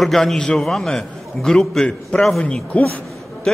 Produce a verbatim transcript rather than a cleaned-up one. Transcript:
Zorganizowane grupy prawników.